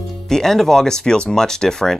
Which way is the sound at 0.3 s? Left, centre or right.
Centre.